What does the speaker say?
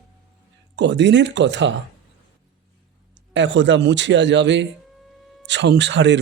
কদিনের কথা, একদা মুছিয়া যাবে সংসারের।